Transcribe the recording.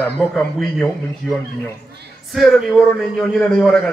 Mbokkam buy ñëw mu ngi ci yoon bi ñëw. Séeram yi waroon ne ñëw, ñu ne dañoo ragal.